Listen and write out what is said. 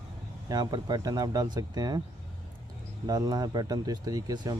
यहाँ पर पैटर्न आप डाल सकते हैं, डालना है पैटर्न तो इस तरीके से हम।